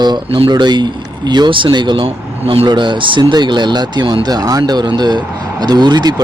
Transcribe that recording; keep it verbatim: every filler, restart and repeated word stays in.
நம்மளோட யோசனைகளும் நம்மளோட சிந்தைகள் எல்லாத்தையும் வந்து ஆண்டவர் வந்து அது உறுதி.